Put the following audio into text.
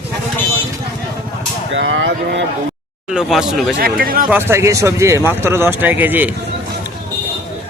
5 kilo বেশি নেবো না। 10 টাকা কেজি সবজি, মাত্র 10 টাকা কেজি।